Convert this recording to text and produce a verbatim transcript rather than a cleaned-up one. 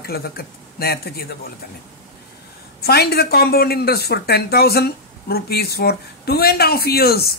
ബാക്കിയുള്ളതൊക്കെ നേരത്തെ ചെയ്ത പോലെ തന്നെ. Find the compound interest for ten thousand rupees for two and half years.